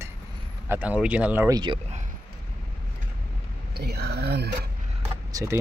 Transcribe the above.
At ang original na radio. Ayan. So ito.